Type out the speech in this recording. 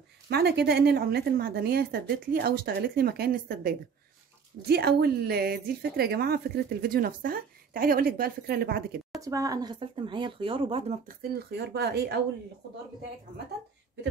معنى كده ان العملات المعدنية سدت لي أو اشتغلت لي مكان السداده. دي الفكرة يا جماعة، فكرة الفيديو نفسها. تعالي أقول لك بقى الفكرة اللي بعد كده. دلوقتي بقى أنا غسلت معايا الخيار، وبعد ما بتغسلي الخيار بقى إيه أو الخضار بتاعك عامة.